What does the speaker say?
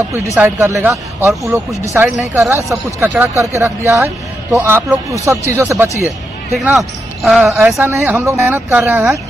कुछ डिसाइड कर लेगा, और वो लोग कुछ डिसाइड नहीं कर रहा है, सब कुछ कचरा करके रख दिया है। तो आप लोग उस सब चीज़ों से बचिए, ठीक ना। ऐसा नहीं, हम लोग मेहनत कर रहे हैं।